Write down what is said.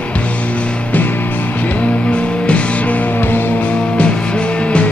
Can we show our face?